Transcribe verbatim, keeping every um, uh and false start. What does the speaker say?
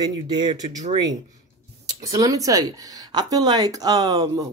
Than you dare to dream. So let me tell you, I feel like um,